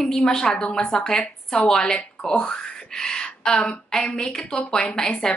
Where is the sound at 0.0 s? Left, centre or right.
Centre.